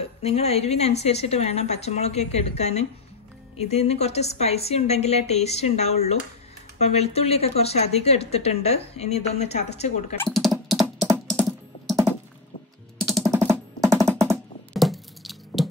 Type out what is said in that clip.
നിങ്ങൾ എരിവിനനുസരിച്ചിട്ട് വേണം പച്ചമുളകൊക്കെ എടുക്കാൻ. ഇതിന് കുറച്ച് സ്പൈസി ഉണ്ടെങ്കിലേ ടേസ്റ്റ് ഉണ്ടാവുള്ളൂ. അപ്പം വെളുത്തുള്ളിയൊക്കെ കുറച്ച് അധികം എടുത്തിട്ടുണ്ട്. ഇനി ഇതൊന്ന് ചതച്ച് കൊടുക്കണം.